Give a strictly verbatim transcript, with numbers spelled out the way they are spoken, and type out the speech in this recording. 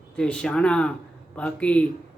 તે શાણા પાકી.